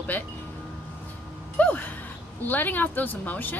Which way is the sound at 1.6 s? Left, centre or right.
Left.